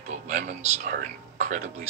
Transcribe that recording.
Lemons are incredibly